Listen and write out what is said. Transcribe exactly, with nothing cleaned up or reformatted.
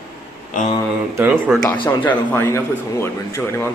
嗯，等一会儿打巷战的话，应该会从我们这个地方。